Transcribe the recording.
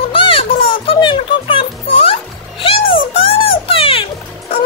അതിലേക്ക് നമുക്ക് കുറച്ച് ഹണി, തേനൊഴിക്കാം.